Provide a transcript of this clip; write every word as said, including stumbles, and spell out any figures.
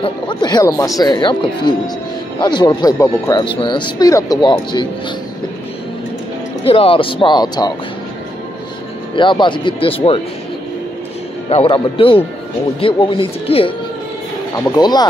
What the hell am I saying? I'm confused. I just want to play Bubble Craps, man. Speed up the walk, G. Forget all the small talk. Y'all about to get this work. Now, what I'm gonna do, when we get what we need to get, I'm gonna go live.